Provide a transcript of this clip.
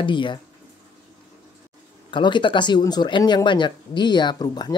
Tadi ya. Kalau kita kasih unsur N yang banyak, dia perubahannya.